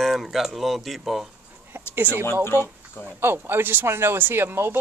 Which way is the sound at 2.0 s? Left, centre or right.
Right.